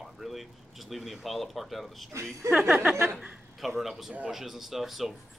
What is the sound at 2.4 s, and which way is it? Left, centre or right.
Speech, right.